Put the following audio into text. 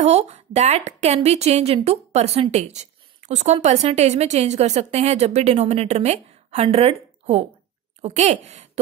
हो, that can be change into percentage. उसको हम परसेंटेज में चेंज कर सकते हैं जब भी डिनोमिनेटर में 100 हो। ओके।